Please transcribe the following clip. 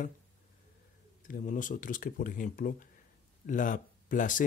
Tenemos nosotros que, por ejemplo, la placenta.